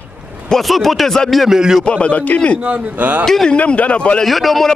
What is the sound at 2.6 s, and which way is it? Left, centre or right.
Speech, right.